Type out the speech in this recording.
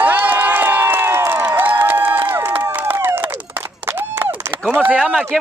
¿Cómo se llama? ¿Quién?